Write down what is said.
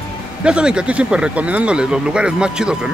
Ya saben que aquí siempre recomendándoles los lugares más chidos de